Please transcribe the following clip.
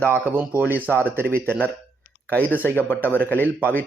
தாகவும் போலீசார் தெரிவித்தனர். கைது செய்யப்பட்டவர்களில்.